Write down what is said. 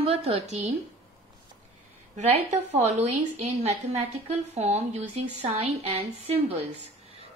Number 13. Write the followings in mathematical form using sign and symbols.